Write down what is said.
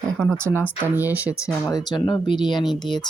এখন হচ্ছে নাস্তা নিয়ে এসেছে আমাদের জন্য, বিরিয়ানি দিয়েছে।